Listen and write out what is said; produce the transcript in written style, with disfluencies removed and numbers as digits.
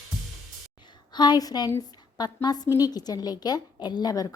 Hi friends, Padmas mini കിച്ചണിലേക്ക് എല്ലാവർക്കും.